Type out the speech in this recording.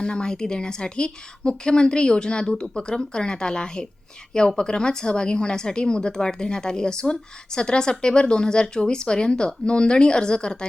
माहिती देण्यासाठी मुख्यमंत्री योजना दूत उपक्रम करण्यात आला आहे. या उपक्रमात सहभागी होण्यासाठी मुदतवाढ देण्यात आली असून 17 सप्टेंबर 2024 पर्यंत नोंदणी अर्ज करता.